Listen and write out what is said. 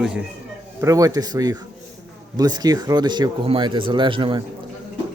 Друзі, приводьте своїх близьких родичів, кого маєте залежними.